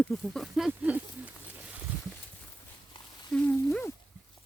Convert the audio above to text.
อืม